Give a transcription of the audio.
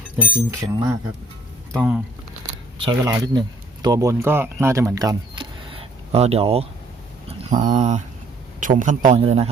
แต่จริงแข็งมากครับ ต้อง ใช้เวลานิดหนึ่งตัวบนก็น่าจะเหมือนกัน ก็เดี๋ยว มา ชมขั้นตอนกันเลยนะครับ